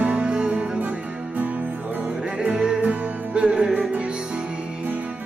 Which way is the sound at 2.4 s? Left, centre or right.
Right.